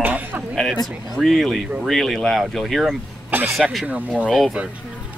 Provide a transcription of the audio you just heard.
And it's really, really loud. You'll hear them from a section or more over.